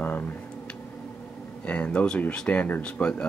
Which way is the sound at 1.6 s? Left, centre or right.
Centre.